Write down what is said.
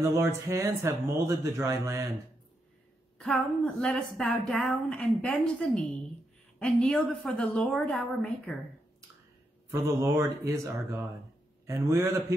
The Lord's hands have molded the dry land. Come, let us bow down and bend the knee and kneel before the Lord our Maker. For the Lord is our God, and we are the people.